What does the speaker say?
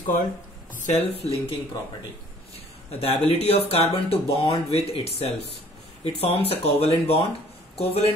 Called self-linking property. The ability of carbon to bond with itself. It forms a covalent bond. Covalent.